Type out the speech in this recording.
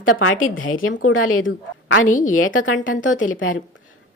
అంతపాటి ధైర్యం కూడా లేదు అని ఏకకంఠంతో తెలిపారు.